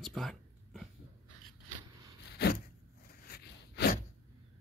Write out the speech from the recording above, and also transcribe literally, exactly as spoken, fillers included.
Spot.